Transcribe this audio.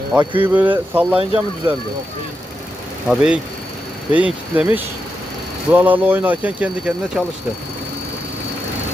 Aküyü böyle sallayınca mı düzeldi? Yok değil. Ha, beyin kitlemiş. Buralarla oynarken kendi kendine çalıştı.